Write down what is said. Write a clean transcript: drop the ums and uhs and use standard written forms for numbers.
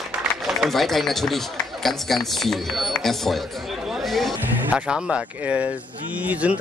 Und weiterhin natürlich ganz, ganz viel Erfolg. Herr Schamberg, Sie sind